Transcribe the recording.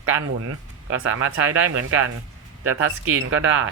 การหมุนก็สามารถใช้ได้เหมือนกัน จะ touch screen ก็ได้